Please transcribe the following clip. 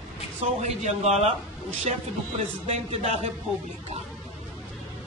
Sou o rei de Angola, o chefe do presidente da República.